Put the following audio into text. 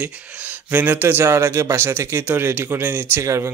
ভেন্যুতে যাওয়ার আগে বাসা থেকেই তো রেডি করে নিচ্ছি, কারণ।